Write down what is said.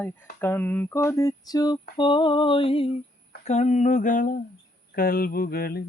കൺകൊതിച്ചു പോയി കണ്ണുകളാൽ കൽബുകളിൽ.